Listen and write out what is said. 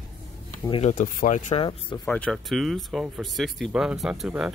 And they got the fly traps, the fly trap 2s going for 60 bucks. Not too bad.